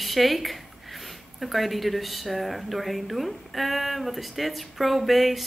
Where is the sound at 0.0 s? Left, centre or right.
Centre.